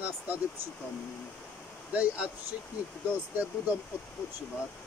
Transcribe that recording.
Nás tady přítomným. Dej, ať všichni, kdo zde budou odpočívat,